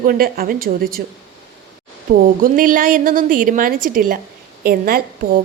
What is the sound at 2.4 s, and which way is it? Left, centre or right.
A woman's voice, right.